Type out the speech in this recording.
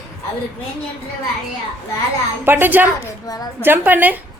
அவருக்கு வேணுன்ற வேலை. பட்டு ஜம்ப் ஜம்ப் பண்ணு.